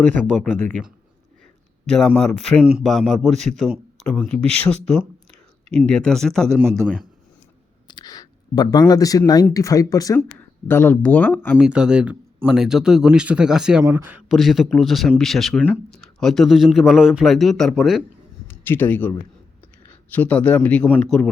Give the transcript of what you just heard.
থাকবো আপনাদেরকে, যারা আমার ফ্রেন্ড বা আমার পরিচিত এবং কি বিশ্বস্ত ইন্ডিয়াতে আছে তাদের মাধ্যমে। বাট বাংলাদেশের 95% দালাল ভুয়া। আমি তাদের মানে যতই ঘনিষ্ঠ থাক আছে, আমার পরিচিত ক্লোজ আছে, আমি বিশ্বাস করি না। হয়তো দুজনকে ভালোভাবে ফ্লাইট দেবে, তারপরে চিটারি করবে। সো তাদের আমি রিকমেন্ড করবো।